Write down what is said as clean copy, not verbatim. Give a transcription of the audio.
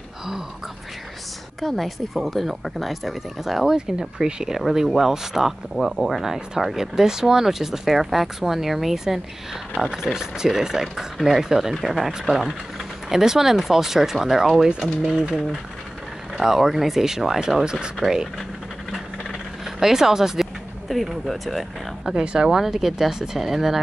Oh, comforters. Look how nicely folded and organized everything is. I always can appreciate a really well-stocked and well-organized Target. This one, which is the Fairfax one near Mason, because there's two, there's like Merrifield and Fairfax, but and this one and the Falls Church one, they're always amazing organization-wise. It always looks great. I guess it also has to do with the people who go to it, you know. Okay, so I wanted to get Desitin, and then I